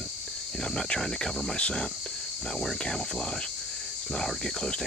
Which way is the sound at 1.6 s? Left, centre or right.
Left.